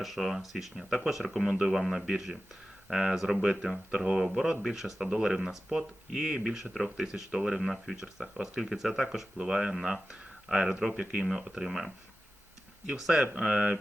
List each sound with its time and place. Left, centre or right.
0.0 s speech: centre
3.4 s speech: centre
8.7 s speech: centre
13.0 s speech: centre